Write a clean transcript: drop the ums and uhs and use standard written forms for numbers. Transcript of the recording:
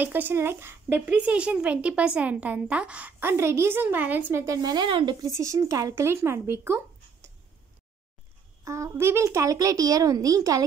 Question like depreciation 20% ಅಂತ. On reducing balance method ಮೇಲೆ ನಾವು depreciation calculate ಮಾಡಬೇಕು. We will calculate here only.